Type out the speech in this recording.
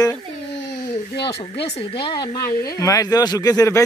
যে অসুখ গেছে রে মায়ের। মায়ের যে অসুখ গেছে।